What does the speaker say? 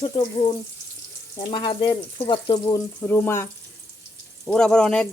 ছোট বোন, মাহাদের ফুফাতো বোন রুমা, ওর আবার অনেক।